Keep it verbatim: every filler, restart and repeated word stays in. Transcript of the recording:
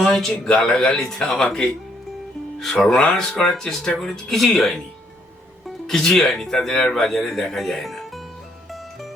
হয়েছে, গালাগালিতে আমাকে সর্বনাশ করার চেষ্টা করেছে, কিছুই হয়নি, কিছুই হয়নি, তাদের আর বাজারে দেখা যায় না।